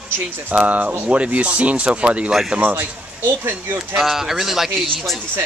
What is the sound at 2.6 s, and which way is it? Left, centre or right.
Speech, right.